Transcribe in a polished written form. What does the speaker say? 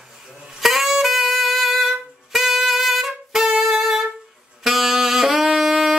(no speech)